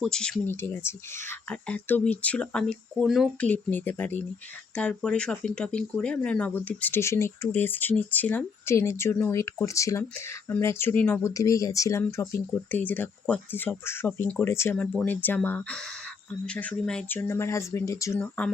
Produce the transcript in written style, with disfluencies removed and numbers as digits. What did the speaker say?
25 মিনিটে গেছি। আর এত ভিড় ছিল, আমি কোনো ক্লিপ নিতে পারিনি। তারপরে শপিং টপিং করে আমরা নবদ্বীপ স্টেশনে একটু রেস্ট নিচ্ছিলাম, ট্রেনের জন্য ওয়েট করছিলাম। আমরা অ্যাকচুয়ালি নবদ্বীপেই গেছিলাম শপিং করতে। এই যে দেখো কত সব শপিং করেছি, আমার বোনের জামা, আমার শাশুড়ি মায়ের জন্য, আমার হাজব্যান্ডের জন্য। আমার।